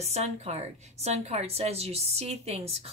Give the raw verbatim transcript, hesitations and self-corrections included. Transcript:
Sun card. Sun card says you see things